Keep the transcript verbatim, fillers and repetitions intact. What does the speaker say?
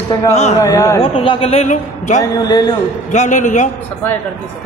टंगा होगा यार। वो तो जाके ले लो, जाओ। मैं यूँ ले लूँ? जाओ ले लो, जाओ। सफाई कर दी।